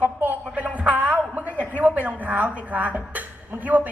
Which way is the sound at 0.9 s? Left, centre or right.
Right.